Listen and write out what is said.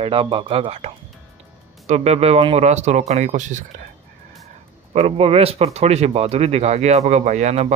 भागा घाटो। तो बेबे वांगो रास्तो रोकण की कोशिश करे, पर वो वेस्पर थोड़ी सी बहादुरी दिखा गया आपका भाइया ने।